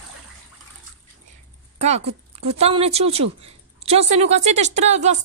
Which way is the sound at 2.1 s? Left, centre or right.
Centre.